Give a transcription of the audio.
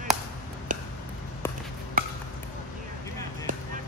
Give me a dead.